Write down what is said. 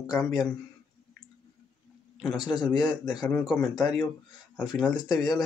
Cambian. No se les olvide dejarme un comentario. Al final de este video.